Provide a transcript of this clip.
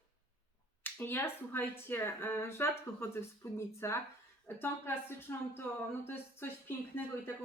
Ja, słuchajcie, rzadko chodzę w spódnicach. Tą klasyczną to, no to jest coś pięknego i taką.